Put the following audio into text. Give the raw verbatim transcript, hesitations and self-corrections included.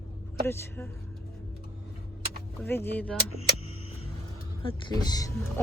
Включай. Веди, да. Отлично.